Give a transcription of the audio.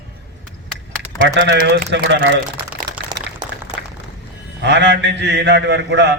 పట్టణ వ్యవస్థ కూడా నడవదు. ఆనాటి నుంచి ఈనాటి వరకు కూడా.